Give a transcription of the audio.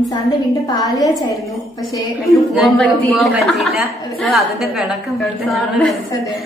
സാറിന്റെ വീടിന്റെ പാലുകാച്ചായിരുന്നു, പക്ഷേ പോകാൻ പറ്റിയില്ല. സോ അതിന്റെ പിണക്കം. അതെ.